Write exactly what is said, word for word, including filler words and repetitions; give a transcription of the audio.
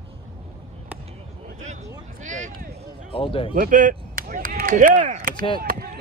All day. Flip it. Yeah. That's it.